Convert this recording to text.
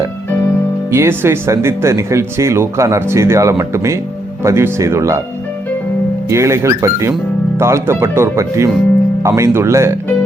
இயேசுவை சந்தித்த நிகழ்ச்சியை லூக்கா நற்செய்தியாளர் மட்டுமே பதிவு செய்துள்ளார். ஏழைகள் பற்றியும் தாழ்த்தப்பட்டோர் பற்றியும் அமைந்துள்ள